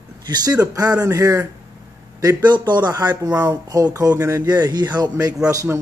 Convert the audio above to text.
You see the pattern here? They built all the hype around Hulk Hogan, and yeah, he helped make wrestling